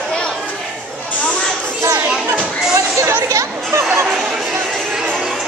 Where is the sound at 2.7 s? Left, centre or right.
Right.